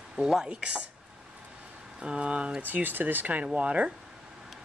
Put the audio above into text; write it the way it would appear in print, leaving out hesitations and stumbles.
likes. It's used to this kind of water.